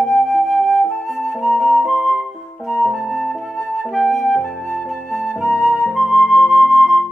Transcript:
(no speech)